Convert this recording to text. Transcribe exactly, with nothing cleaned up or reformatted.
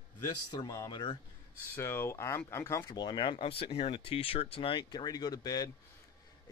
This thermometer. So I'm, I'm comfortable. I mean, I'm, I'm sitting here in a t-shirt tonight, getting ready to go to bed.